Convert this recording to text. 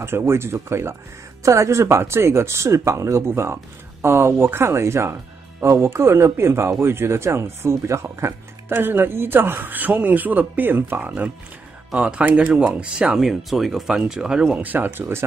垂位置就可以了。再来就是把这个翅膀这个部分啊，我看了一下，我个人的变法我会觉得这样似乎比较好看，但是呢，依照说明书的变法呢，它应该是往下面做一个翻折，它是往下折下。